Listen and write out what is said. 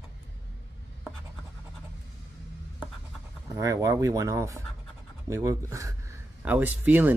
All right, why we went off? I was feeling